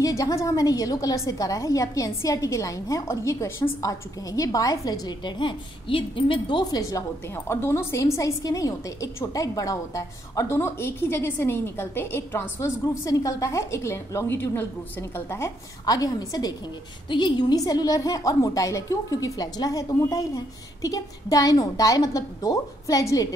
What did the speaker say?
ये जहां जहां मैंने येलो कलर से करा है ये आपकी एनसीईआरटी की लाइन है और ये क्वेश्चंस आ चुके हैं। ये बाय फ्लैजिलेटेड हैं, ये इनमें दो फ्लैजिला होते हैं और दोनों सेम साइज के नहीं होते, एक छोटा एक बड़ा होता है और दोनों एक ही जगह से नहीं निकलते, एक ट्रांसवर्स ग्रुप से निकलता है, एक लॉन्गिट्यूडनल ग्रुप से निकलता है। आगे हम इसे देखेंगे। तो ये यूनिसेलुलर है और मोटाइल है, क्यों? क्योंकि फ्लैजिला है तो मोटाइल है, ठीक है। डायनो, डाय मतलब दो, फ्लैजिलेटेड।